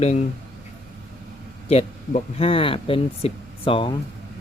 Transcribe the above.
1 7บวก5เป็น12